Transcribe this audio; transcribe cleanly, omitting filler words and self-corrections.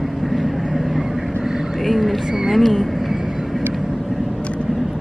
Dang, there's so many.